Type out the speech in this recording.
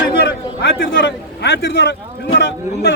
200, 1200, 1200, 200, 50.